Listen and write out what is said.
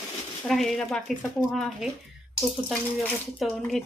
राहिलेला बाकीचा पोहा आहे तो सुद्धा मी व्यवस्थित तळून घेते.